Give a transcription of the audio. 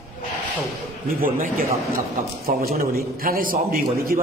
มีผลไหมเกี่ยวกับฟอร์มการชกในวันนี้ ถ้าได้ซ้อมดีกว่านี้คิดว่า